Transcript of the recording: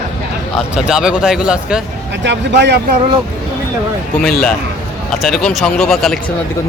আচ্ছা, যাবে কোথায় এগুলো আজকে? আচ্ছা আপনি ভাই, আপনার হলো কুমিল্লা ভাই। কুমিল্লা। আচ্ছা, এরকম সংগ্রহ বা কালেকশনের দিকে।